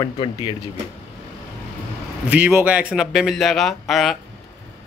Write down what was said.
128 GB। Vivo का X90 मिल जाएगा।